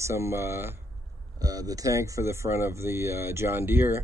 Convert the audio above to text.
Some the tank for the front of the John Deere.